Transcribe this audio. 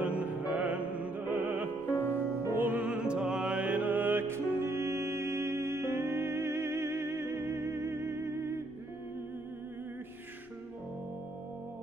Hände um deine Knie ich schloss.